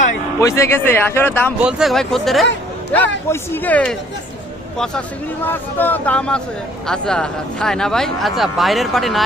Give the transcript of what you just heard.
পয়সা গেছে। আসলে দাম বলছে ভাই খদ্দেরে? পয়সি গে পচা চিংড়ি মাছ তো দাম আছে। আচ্ছা তাই না ভাই? আচ্ছা বাইরের পাটে না।